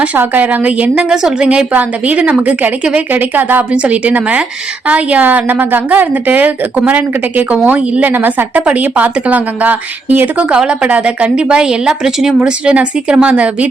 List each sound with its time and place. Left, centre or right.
0.2 s a woman's voice: right
1.1 s a woman's voice: centre
1.5 s a woman's voice: right
3.8 s a woman's voice: right
8.1 s a woman's voice: right
8.6 s a woman's voice: right
10.5 s a woman's voice: centre
12.4 s a woman's voice: right